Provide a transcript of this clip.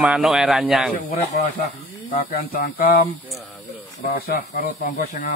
Manuk eranyang. Sing urip rasah kakean cangkem, rasah karo tangga sing.